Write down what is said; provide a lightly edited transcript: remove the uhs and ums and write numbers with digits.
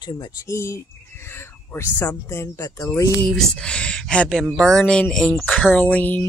Too much heat or something, but the leaves have been burning and curling.